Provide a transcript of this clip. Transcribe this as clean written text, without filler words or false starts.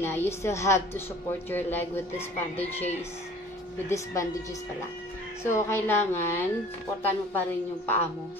You still have to support your leg with these bandages. With these bandages pala. So, kailangan, supportan mo pa rin yung paa mo.